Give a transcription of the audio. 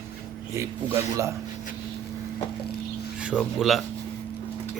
এই পোকাগুলা সবগুলা।